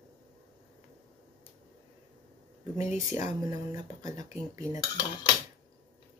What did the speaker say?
Bumili si amo ng napakalaking peanut butter.